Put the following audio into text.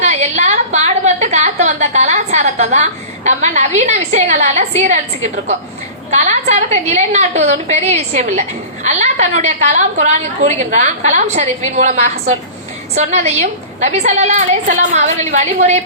எல்லாரும் பாடுபட்டு காத்து வந்த கலாச்சாரத்தை தான் நம்ம நவீன விஷயங்களால சீரழிச்சுக்கிட்டு இருக்கோம். கலாச்சாரத்தை நிலைநாட்டுவது ஒன்றும் பெரிய விஷயம் இல்லை. அல்லாஹ் தன்னுடைய கலாம் குர்ஆனில் கூறுகின்றான். கலாம் ஷரீஃபின் மூலமாக சொன்னதையும் நபி ஸல்லல்லாஹு அலைஹி வஸல்லம் அவர்களின் வழிமுறையை.